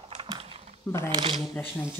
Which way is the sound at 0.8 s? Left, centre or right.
Centre.